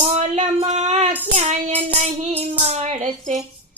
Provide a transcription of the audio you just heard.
મોલમાં ક્યાંય નહીં મળશે.